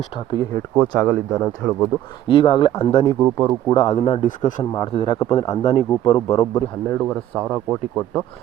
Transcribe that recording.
ಟ್ರೋಫಿಗೆ head coach ಆಗಲಿದ್ದಾರೆ ಅಂತ ಹೇಳ್ಬೋದು. ಈಗಾಗಲೇ ಅದಾನಿ ಗ್ರೂಪವರು ಕೂಡ ಅದನ್ನು ಡಿಸ್ಕಷನ್ ಮಾಡ್ತಿದ್ದಾರೆ. ಯಾಕಪ್ಪ ಅಂದರೆ ಅದಾನಿ ಗ್ರೂಪವರು ಬರೋಬ್ಬರಿ 12,500 ಕೋಟಿ ಕೊಟ್ಟು.